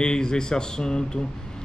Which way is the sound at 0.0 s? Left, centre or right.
Centre.